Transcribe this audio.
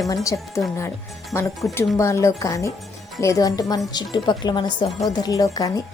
చెప్తూ ఉన్నాడు. మన కుటుంబాల్లో కానీ, లేదు అంటే మన చుట్టుపక్కల మన సహోదరుల్లో కానీ.